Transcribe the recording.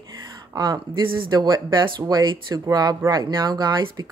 This is the best way to grab right now, guys, because